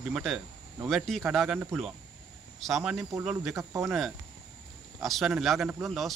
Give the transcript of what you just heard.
බිමට නොවැටී කඩා ගන්න පුළුවන්. සාමාන්‍යයෙන් පොල් වලු දෙකක් පමණ අස්වැන්න නෙලා ගන්න පුළුවන් දවස්.